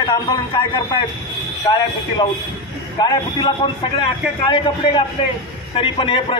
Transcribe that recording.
आंदोलन काय करतायत? काळ्या फिती लावून. काळ्या फितीला कोण सगळे अख्खे काळे कपडे घातले तरी पण हे.